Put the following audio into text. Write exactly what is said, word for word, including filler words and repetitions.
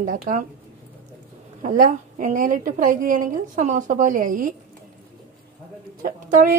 ഉണ്ടാക്കാം. അല്ല, എണ്ണയിലിട്ട് ഫ്രൈ ചെയ്യണമെങ്കിൽ സമോസ പോലെയായി. തവ.